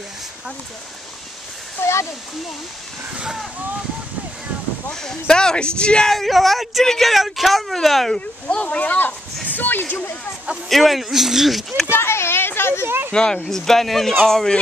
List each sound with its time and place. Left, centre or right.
1.8 s speech: left
3.1 s speech: centre
5.0 s speech: centre
6.1 s speech: centre
8.5 s speech: left
10.7 s speech: centre
11.9 s a sound: left
12.8 s speech: right
13.1 s speech: centre